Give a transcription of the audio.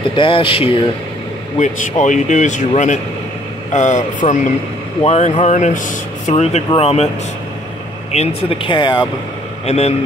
The dash here, which all you do is you run it from the wiring harness through the grommet into the cab, and then